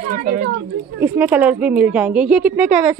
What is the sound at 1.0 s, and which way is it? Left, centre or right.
Speech, centre.